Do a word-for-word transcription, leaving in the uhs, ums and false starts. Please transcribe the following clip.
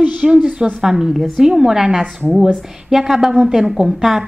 Fugiam de suas famílias, iam morar nas ruas e acabavam tendo contato.